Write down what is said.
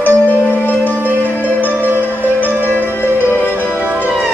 (no speech)